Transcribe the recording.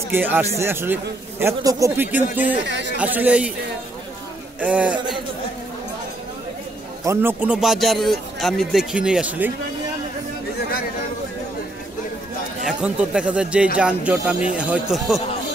আজকে আসছে। আসলে এত কপি কিন্তু আসলে অন্য কোনো বাজার আমি দেখিনি আসলে। এখন তো দেখা যায় যে যানজট, আমি হয়তো।